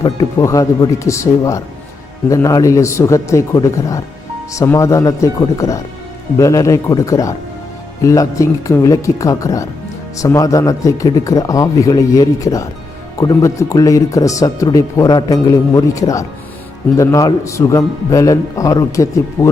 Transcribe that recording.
பட்டு போகாதபடிக்கு செய்வார். இந்த நாளிலே சுகத்தை கொடுக்கிறார், சமாதானத்தை கொடுக்கிறார், பலனை கொடுக்கிறார், எல்லா தீங்குக்கும் விலக்கி காக்கிறார். சமாதானத்தை கெடுக்கிற ஆவிகளை எரிக்கிறார். குடும்பத்துக்குள்ளே இருக்கிற சத்துருடைய போராட்டங்களை முறிக்கிறார். இந்த நாள் சுகம், பலன், ஆரோக்கியத்தை பூர்ண.